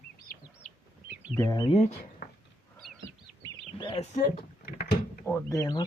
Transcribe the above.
9, 10, 11.